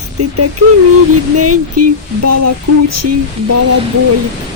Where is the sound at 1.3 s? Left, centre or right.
Right.